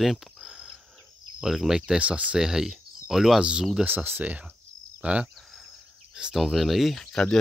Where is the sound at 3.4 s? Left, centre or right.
Right.